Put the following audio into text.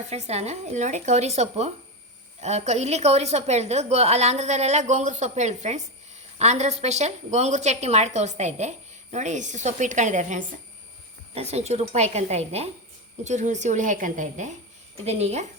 Friends, ನಾನು ಇಲ್ಲಿ ನೋಡಿ ಕೌರಿ ಸೊಪ್ಪು, ಇಲ್ಲಿ ಕೌರಿ ಸೊಪ್ಪು ಹೇಳ್ದು, ಅಲ್ಲಿ ಆಂಧ್ರದಲ್ಲೆಲ್ಲ ಗೋಂಗೂರು ಸೊಪ್ಪು ಹೇಳ್ದು ಫ್ರೆಂಡ್ಸ್. ಆಂಧ್ರ ಸ್ಪೆಷಲ್ ಗೋಂಗೂರು ಚಟ್ನಿ ಮಾಡಿ ತೋರಿಸ್ತಾ ಇದ್ದೆ. ನೋಡಿ, ಇಷ್ಟು ಸೊಪ್ಪು ಇಟ್ಕೊಂಡಿದ್ದೆ ಫ್ರೆಂಡ್ಸ್. ಫ್ರೆಂಡ್ಸ್, ಒಂಚೂರು ಉಪ್ಪು ಹಾಕಂತ ಇದ್ದೆ, ಒಂಚೂರು ಹುಣಸೆ ಹುಳಿ ಹಾಕಂತ ಇದ್ದೆ. ಇದನ್ನೀಗ.